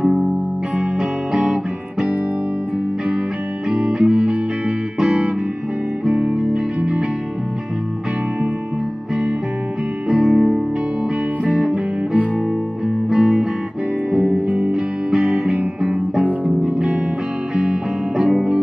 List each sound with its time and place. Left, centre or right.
1.4 s guitar: right
3.7 s music: right
10.0 s music: centre
14.7 s music: centre
15.2 s music: right